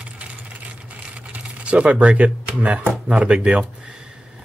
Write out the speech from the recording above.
So if I break it, meh, not a big deal.